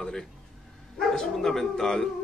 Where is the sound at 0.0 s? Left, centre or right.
Centre.